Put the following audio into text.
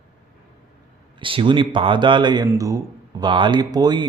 శివుని పాదాల యందు వాలిపోయి.